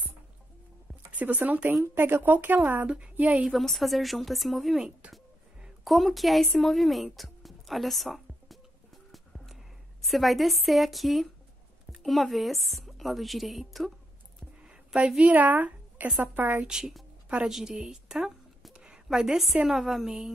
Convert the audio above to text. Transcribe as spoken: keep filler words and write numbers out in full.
Se você não tem, pega qualquer lado e aí vamos fazer junto esse movimento. Como que é esse movimento? Olha só. Você vai descer aqui uma vez, lado direito, vai virar essa parte para a direita, vai descer novamente.